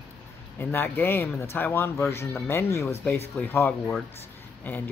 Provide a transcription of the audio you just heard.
In that game, in the Taiwan version, the menu is basically Hogwarts, and